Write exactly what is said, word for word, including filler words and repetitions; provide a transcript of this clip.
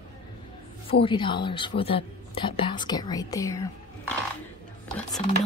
forty dollars for the that basket right there. Got some